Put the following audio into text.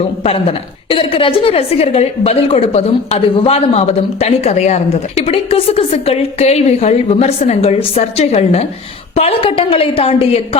பறந்தன. இதற்கு ரஜினி ரசிகர்கள் பதில் கொடுப்பதும் அது விவாதமாவதும் தனி கதையா இருந்தது. இப்படி கிசுகிசுக்கள், கேள்விகள், விமர்சனங்கள், சர்ச்சைகள்னு பல கட்டங்களை தாண்டிய.